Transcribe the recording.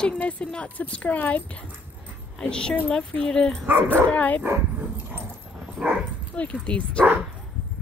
Watching this and not subscribed, I'd sure love for you to subscribe. Look at these two.